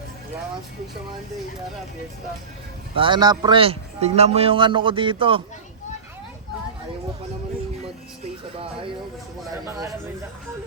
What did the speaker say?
Wala kang school sa Monday, Yara, fiesta. Tayo na pre, tignan mo yung ano ko dito. Ayaw mo pa naman mag-stay sa bahay, no? Gusto mo lagi sa school.